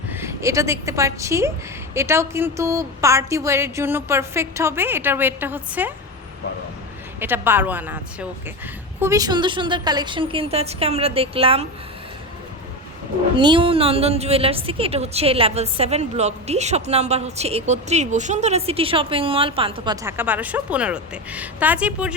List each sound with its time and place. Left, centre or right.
0.1 s a woman's voice: centre
7.2 s a woman's voice: centre
13.3 s a woman's voice: centre